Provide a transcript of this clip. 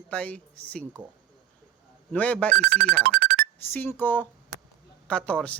5. Nueva Ecija, 5, 14.